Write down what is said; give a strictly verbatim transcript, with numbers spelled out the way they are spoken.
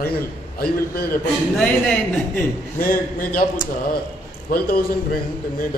Final I will pay deposit. नहीं नहीं नहीं। मैं मैं क्या पूछा, twelve thousand rent मैं।